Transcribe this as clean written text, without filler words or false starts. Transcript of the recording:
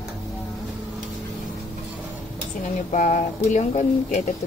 Siin on juba puljonk on keedetud.